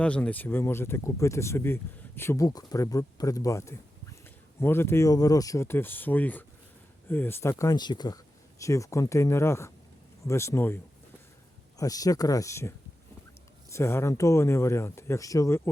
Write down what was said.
Саджанець ви можете купити собі чубук придбати. Можете його вирощувати в своїх стаканчиках чи в контейнерах весною. А ще краще, це гарантований варіант. Якщо ви